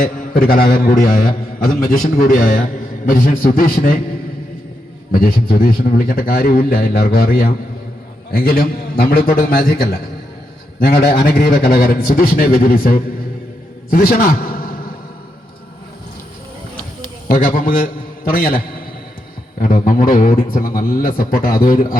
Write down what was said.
ഒരു കലാകാരൻ കൂടിയായ, അതും മജിഷ്യൻ കൂടിയായ മജിഷ്യൻ സുധീഷിനെ, മജിഷ്യൻ സുധീഷിനെ വിളിക്കേണ്ട കാര്യമില്ല, എല്ലാവർക്കും അറിയാം. എങ്കിലും നമ്മളിപ്പോൾ മാജിക് അല്ല, ഞങ്ങളുടെ അനുഗ്രഹീത കലാകാരൻ സുധീഷിനെ വേദിയിൽ. സുധീഷണാ, ഓക്കെ, അപ്പൊ നമുക്ക് തുടങ്ങിയാലേ? കേട്ടോ, നമ്മുടെ ഓഡിയൻസ് എല്ലാം നല്ല സപ്പോർട്ടാണ്. അതൊരു.